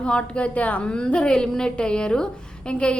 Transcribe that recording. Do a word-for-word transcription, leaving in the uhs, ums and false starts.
హాట్గా అయితే అందరూ ఎలిమినేట్ అయ్యారు. ఇంకా.